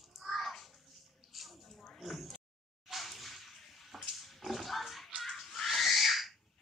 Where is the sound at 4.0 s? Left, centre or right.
Centre.